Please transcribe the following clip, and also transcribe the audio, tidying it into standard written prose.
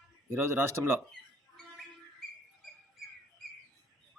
ఈరోజు రాష్ట్రంలో.